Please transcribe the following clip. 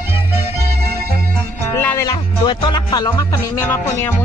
La de las dueto Las Palomas también mi mamá ponía mucho.